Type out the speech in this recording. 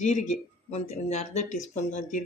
ಜೀರಿಗೆ ಒಂತೆ ಒಂಜಿ ಅರ್ಧ ಟೀ ಸ್ಪೂನ್ ಜೀರಿಗೆ.